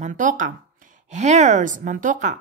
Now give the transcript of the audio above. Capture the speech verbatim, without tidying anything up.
منطوقة، hairs منطوقة.